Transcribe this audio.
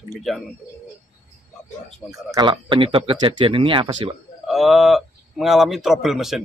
Demikian untuk laporan sementara. Kalau penyebab kejadian ini apa sih, Pak? Mengalami trouble mesin.